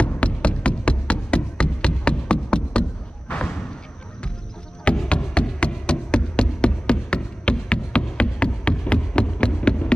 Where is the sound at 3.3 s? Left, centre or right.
Left.